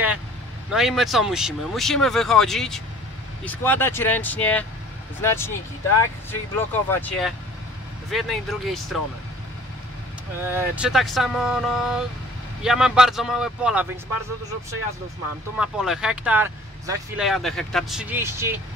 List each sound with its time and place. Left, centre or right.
0.7 s speech: centre
6.5 s speech: centre
10.4 s speech: centre
15.5 s speech: centre